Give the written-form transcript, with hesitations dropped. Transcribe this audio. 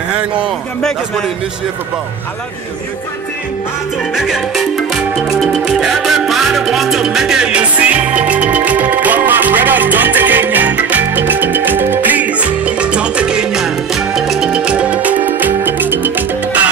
Hang on. You can make it, That's what the initiative about. I love you. Everybody wants to make it, you see. But my brother, don't take it. Please, don't take it.